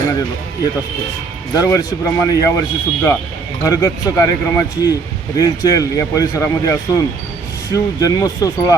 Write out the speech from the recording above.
येत असतो. दरवर्षीप्रमाणे यावर्षीसुद्धा भरगच्च कार्यक्रमाची रेलचेल या परिसरामध्ये असून शिव जन्मोत्सव सोहळा.